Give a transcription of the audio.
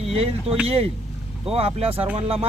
येईल तो येईल, तो आपल्या सर्वांना.